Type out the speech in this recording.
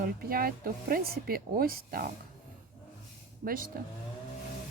0,5, то в принципі ось так. Бачите?